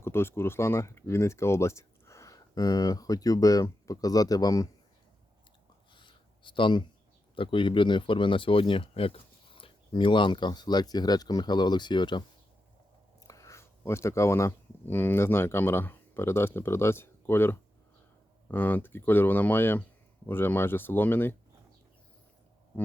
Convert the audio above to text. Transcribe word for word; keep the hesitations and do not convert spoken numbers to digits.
Котовського Руслана, Вінницька область. Е, Хотів би показати вам стан такої гібридної форми на сьогодні, як Міланка селекції Гречка Михайла Олексійовича. Ось така вона, М, не знаю, камера передасть, не передасть колір. Е, Такий колір вона має, вже майже солом'яний.